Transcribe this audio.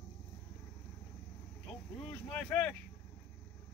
Don't lose my fish.